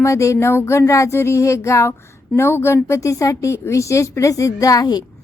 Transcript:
मध्ये नवगण राजुरी हे गाव नऊ गणपतीसाठी विशेष प्रसिद्ध आहे.